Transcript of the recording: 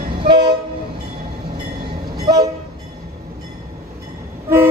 (no speech)